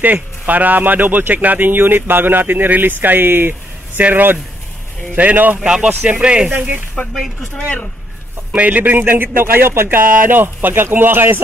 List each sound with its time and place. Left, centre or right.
0.0 s speech: right
5.6 s speech: centre
7.0 s speech: centre
8.5 s a man's voice: right
8.9 s speech: right
9.8 s speech: right